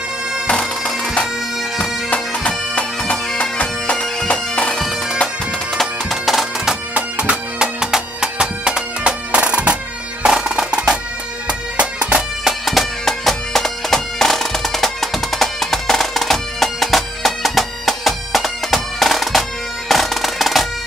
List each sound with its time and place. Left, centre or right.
0.5 s bagpipes: centre
3.9 s bagpipes: centre
4.3 s bagpipes: left
5.8 s bagpipes: centre
6.9 s music: right
10.2 s music: centre
12.4 s bagpipes: centre
19.9 s music: centre